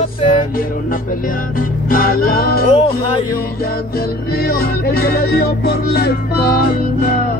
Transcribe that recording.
Salieron a pelear a las Ohio. Orillas del río, el que le dio por la espalda.